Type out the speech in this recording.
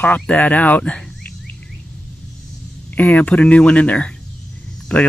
Pop that out and put a new one in there. But I